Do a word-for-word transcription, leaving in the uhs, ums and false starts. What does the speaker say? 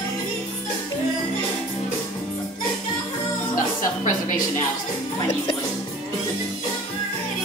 It's about self-preservation now. Just find easy.